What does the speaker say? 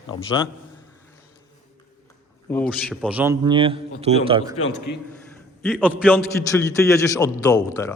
Dobrze. Ułóż się porządnie. Tu tak. Od piątki. I od piątki, czyli ty jedziesz od dołu teraz.